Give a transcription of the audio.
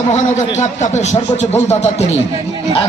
মহানগর ক্লাব কাপের সর্বোচ্চ গোলদাতা তিনি।